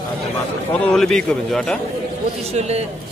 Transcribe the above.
আচ্ছা, কত হলে বিক্রি করবেন জোড়াটা? 25 হলে।